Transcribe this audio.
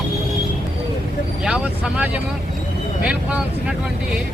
యావత్ సమాజము మేల్కోవాల్సినటువంటి.